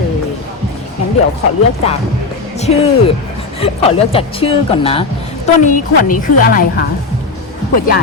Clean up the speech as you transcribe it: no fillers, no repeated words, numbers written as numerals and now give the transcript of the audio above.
งั้นเดี๋ยวขอเลือกจากชื่อ ขอเลือกจากชื่อก่อนนะ ตัวนี้ขวดนี้คืออะไรคะ ขวดใหญ่